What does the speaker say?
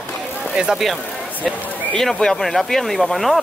Esta pierna. Y yo no podía poner la pierna y papá, no,